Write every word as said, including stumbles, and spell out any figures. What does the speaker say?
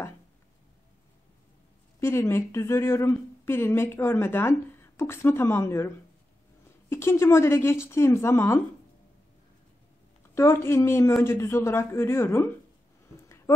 Bir ilmek düz örüyorum. Bir ilmek örmeden bu kısmı tamamlıyorum. İkinci modele geçtiğim zaman dört ilmeğimi önce düz olarak örüyorum.